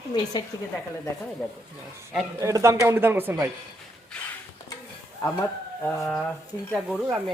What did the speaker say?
তুমি এই সাইড থেকে দেখালে দেখো, দেখো। এটার দাম কেমন নির্ধারণ করছেন ভাই? আমার তিনটা গরুর আমি।